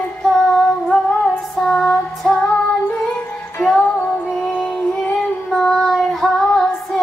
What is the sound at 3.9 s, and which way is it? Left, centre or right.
Music, left.